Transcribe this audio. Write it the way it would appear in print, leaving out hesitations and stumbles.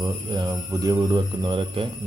പുതിയ വീട് വെക്കുന്നവരൊക്കെ.